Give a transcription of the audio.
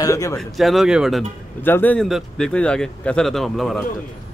Channel के button. चलते हैं जी अंदर, देखते हैं जाके कैसा रहता है मामला हमारा।